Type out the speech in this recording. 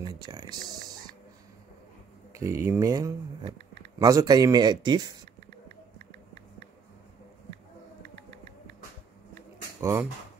Energize. Okay, email. Masukkan email aktif.